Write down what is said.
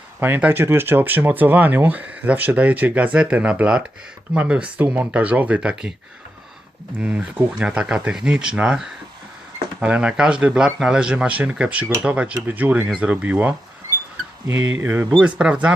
Pamiętajcie tu jeszcze o przymocowaniu. Zawsze dajecie gazetę na blat. Tu mamy stół montażowy, taki kuchnia taka techniczna. Ale na każdy blat należy maszynkę przygotować, żeby dziury nie zrobiło. I były sprawdzane.